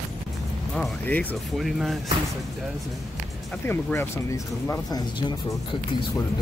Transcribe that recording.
Oh, eggs are 49 cents a dozen. I think I'm gonna grab some of these because a lot of times Jennifer will cook these for the